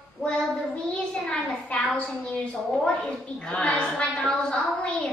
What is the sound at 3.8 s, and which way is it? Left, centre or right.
Speech, centre.